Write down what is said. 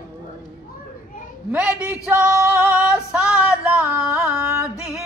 میݙی 4 سالاں دی